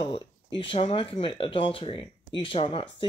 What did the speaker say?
You shall not commit adultery. You shall not steal.